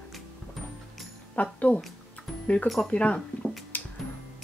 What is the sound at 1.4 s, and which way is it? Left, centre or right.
Speech, left.